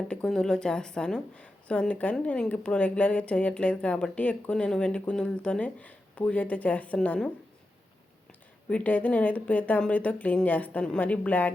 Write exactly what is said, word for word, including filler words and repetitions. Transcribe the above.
మట్టి కుందుల్లో చేస్తాను. సో అందుకని నేను ఇంక ఇప్పుడు రెగ్యులర్గా చేయట్లేదు కాబట్టి ఎక్కువ నేను వెండి కుందులతోనే పూజ అయితే చేస్తున్నాను. వీటైతే నేనైతే పీతాంబరితో క్లీన్ చేస్తాను. మరి బ్లాక్.